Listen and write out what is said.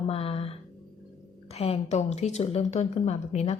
มา แทงตรงที่จุดเริ่มต้นขึ้นมาแบบนี้นะ